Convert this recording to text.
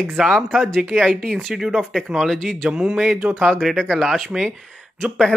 Exam था JKIT institute of technology Jammu में जो था, ग्रेटर कैलाश में, जो पहला।